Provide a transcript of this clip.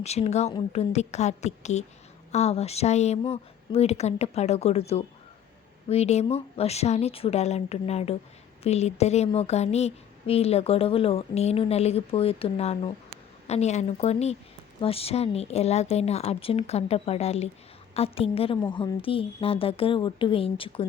టెన్షన్గా ఉంటుంది కార్తిక్కి. ఆ వర్ష ఏమో వీడి కంట పడకూడదు, వీడేమో వర్షాన్ని చూడాలంటున్నాడు. వీళ్ళిద్దరేమో కానీ వీళ్ళ గొడవలో నేను నలిగిపోతున్నాను అని అనుకొని వర్షాన్ని ఎలాగైనా అర్జున్ కంటపడాలి. ఆ తింగర మొహంది నా దగ్గర ఒట్టు వేయించుకుంది.